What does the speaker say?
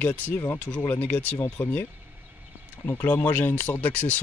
Négative, hein, toujours la négative en premier. Donc là, moi j'ai une sorte d'accessoire.